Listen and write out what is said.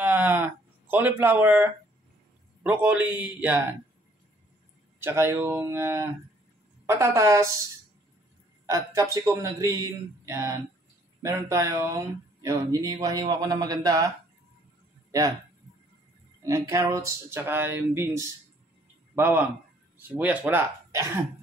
Cauliflower, broccoli, yan. Tsaka yung patatas at capsicum na green, yan. Meron tayong, yun, hiniwa-hiwa ko na maganda. Yan. Yung carrots at saka yung beans, bawang, sibuyas, wala. Yan.